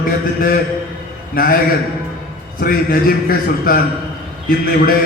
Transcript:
അദ്ദേഹത്തിന്റെ നായകൻ ശ്രീ നജീബ് കെ സുൽത്താൻ ഇന്നിവിടെ.